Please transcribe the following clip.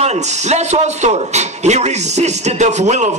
Months, ለ3 ወር he resisted the will of